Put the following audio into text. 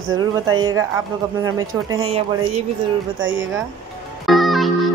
ज़रूर बताइएगा। आप लोग अपने घर में छोटे हैं या बड़े, ये भी ज़रूर बताइएगा।